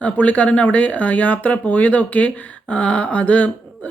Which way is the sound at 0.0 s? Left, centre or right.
Left.